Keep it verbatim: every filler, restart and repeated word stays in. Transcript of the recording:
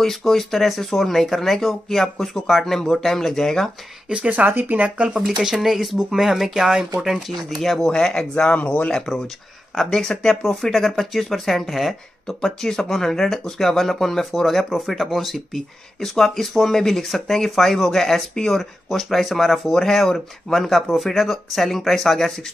इसको इस तरह से सोल्व नहीं करना है क्योंकि आपको इसको काटने में बहुत टाइम लग जाएगा। इसके साथ ही पिनेकल पब्लिकेशन ने इस बुक में हमें क्या इंपॉर्टेंट चीज दी है, वो है exam hall approach. आप देख सकते हैं प्रॉफिट अगर पच्चीस परसेंट है तो पच्चीस अपॉन हंड्रेड, उसके बाद वन अपॉन में फोर हो गया profit upon C P. इसको आप इस फॉर्म में भी लिख सकते हैं कि फाइव हो गया एस पी और कॉस्ट प्राइस हमारा फोर है और वन का प्रॉफिट है, तो सेलिंग प्राइस आ गया सिक्स।